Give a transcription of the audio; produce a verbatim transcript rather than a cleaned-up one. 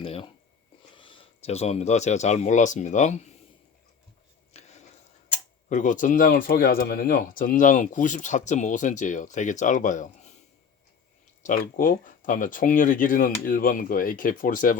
네요. 죄송합니다. 제가 잘 몰랐습니다. 그리고 전장을 소개하자면요. 전장은 구십사 점 오 센티미터예요. 되게 짧아요. 짧고 다음에 총열의 길이는 일반 그 에이케이 사십칠.